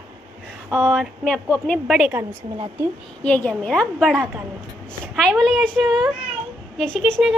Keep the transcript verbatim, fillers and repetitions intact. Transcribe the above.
और मैं आपको अपने बड़े कानू से मिलाती हूँ। ये गया मेरा बड़ा कानू। हाय बोलो यशु, जय श्री कृष्ण।